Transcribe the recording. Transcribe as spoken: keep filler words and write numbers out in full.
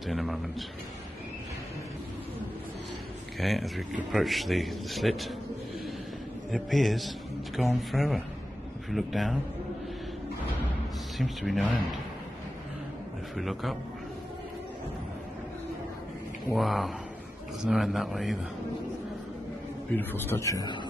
In a moment. Okay, as we approach the, the slit, it appears to go on forever. If you look down, there seems to be no end. If we look up, wow, there's no end that way either. Beautiful statue.